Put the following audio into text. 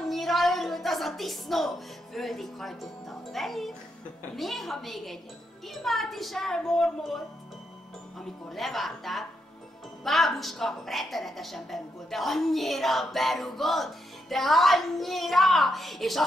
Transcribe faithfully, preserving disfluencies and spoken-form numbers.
Annyira örült az a disznó! Földig hajtotta a fejét, néha még egy-egy imát is elmormolt. Amikor levágták, Bábuska rettenetesen berúgott, de annyira berúgott, de annyira! És